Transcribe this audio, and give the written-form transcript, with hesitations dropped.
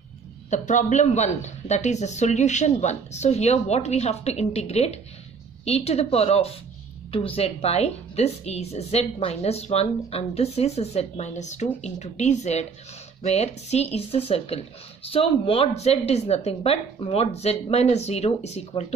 The problem 1, that is the solution 1. So here what we have to integrate, e to the power of 2z by this is z minus 1 and this is z minus 2 into dz, where C is the circle. So mod z is nothing but mod z minus 0 is equal to